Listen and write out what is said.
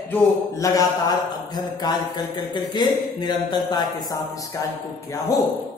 जो लगातार अध्ययन कार्य कर कर करके निरंतरता के साथ इस कार्य को किया हो।